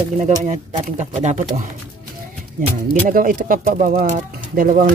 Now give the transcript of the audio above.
Ginagawa niya ating kapwa dapat oh. Yan. Ginagawa ito kapwa bawat dalawang